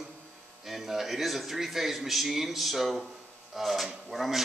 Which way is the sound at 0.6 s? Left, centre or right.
Centre.